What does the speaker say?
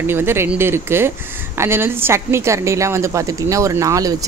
வந்து 2 இருக்குது. அதில் வந்து சட்னி கரண்டிலாம் வந்து பார்த்துக்கிட்டிங்கன்னா ஒரு 4 வச்சு.